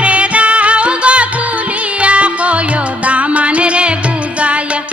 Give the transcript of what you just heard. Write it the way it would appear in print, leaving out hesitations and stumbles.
দাও গো তুলিয়া, কয় দামান রে বুঝাইয়া।